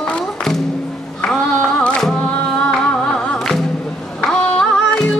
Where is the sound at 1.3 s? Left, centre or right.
Centre.